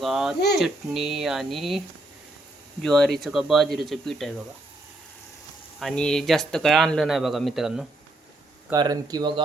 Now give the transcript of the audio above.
चटणी आणि ज्वारीचं का बाजरीचं पीठ आहे बघा. आणि जास्त काय आणलं नाही बघा मित्रांनो, कारण की बघा.